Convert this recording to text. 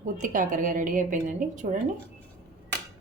గుత్తి కాకరకాయ రెడీ అయిపోయిందండి. చూడండి.